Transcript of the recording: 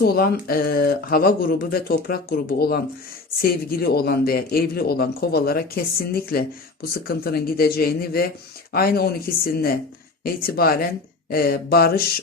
Olan hava grubu ve toprak grubu olan, sevgili olan veya evli olan kovalara kesinlikle bu sıkıntının gideceğini ve aynı 12'sinde itibaren barış.